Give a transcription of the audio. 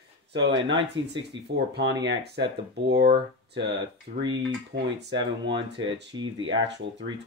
So in 1964, Pontiac set the bore to 3.71 to achieve the actual